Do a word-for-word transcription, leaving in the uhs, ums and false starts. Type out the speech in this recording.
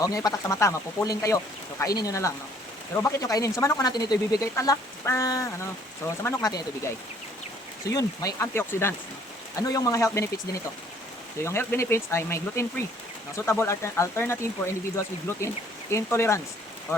Huwag niyo ipatak sa mata, mapupuling kayo. So kainin niyo na lang, no? Pero bakit nyo kainin? Sa manok natin ito ibibigay tala. Pa, ano? So sa manok natin ito ibigay. So yun, may antioxidants. No? Ano yung mga health benefits din ito? So yung health benefits ay may gluten-free, no? Suitable alter- alternative for individuals with gluten intolerance. Or